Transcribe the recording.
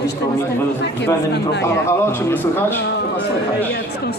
Względem mikrofonu. Halo, halo, czy mnie słychać? Chyba słychać.